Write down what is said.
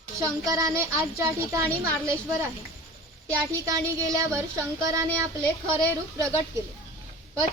शंकराने आज ज्या ठिकाणी मार्लेश्वर आहे त्या ठिकाणी गेल्यावर शंकराने आपले खरे रूप प्रगट केले व.